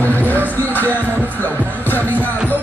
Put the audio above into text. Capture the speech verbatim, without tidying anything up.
Girls get down on the floor. Tell me how low.